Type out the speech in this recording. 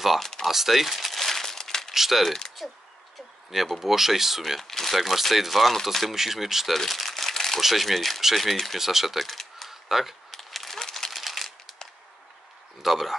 Dwa, a z tej? Cztery. Nie, bo było 6 w sumie. No to jak masz z tej dwa, no to z tej musisz mieć cztery. Bo 6 mieliśmy saszetek. Tak? Dobra.